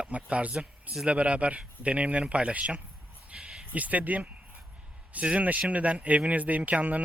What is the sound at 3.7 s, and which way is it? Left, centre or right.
Speech, right.